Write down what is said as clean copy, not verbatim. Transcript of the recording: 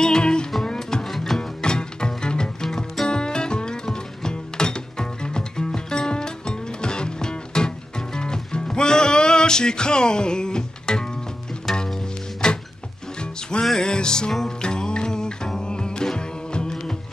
Well, she called, swing so doggone.